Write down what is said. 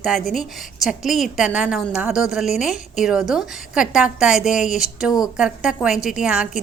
ಇದ್ದೀನಿ. ಚಕ್ಲಿ ಹಿಟ್ಟನ್ನು ನಾವು ನಾದೋದ್ರಲ್ಲಿನೇ ಇರೋದು. ಕಟ್ಟಾಗ್ತಾ ಇದೆ, ಎಷ್ಟು ಕರೆಕ್ಟಾಗಿ ಕ್ವಾಂಟಿಟಿ ಹಾಕಿ.